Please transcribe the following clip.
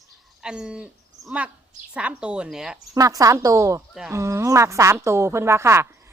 อันมักสามตัวเนี่ย มักสามตัว จ้ะ มักสามตัวเพิ่นว่าค่ะ